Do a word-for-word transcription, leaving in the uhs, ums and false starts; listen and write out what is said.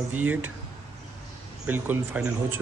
We eight बिल्कुल final हो चुका।